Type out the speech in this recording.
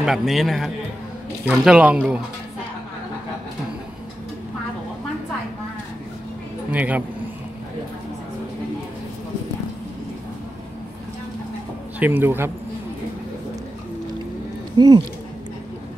แบบนี้นะฮะ เดี๋ยวผมจะลองดู นี่ครับ ชิมดูครับ